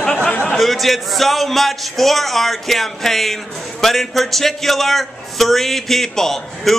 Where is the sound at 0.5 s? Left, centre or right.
Centre.